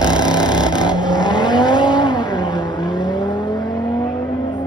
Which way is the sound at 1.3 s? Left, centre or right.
Centre.